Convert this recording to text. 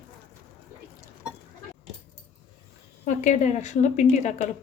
ఒకే డైరెక్షన్లో పిండి ఇలా.